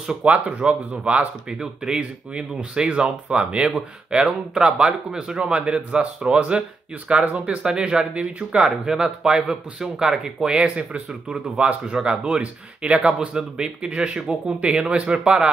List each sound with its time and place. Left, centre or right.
0.2 s speech: right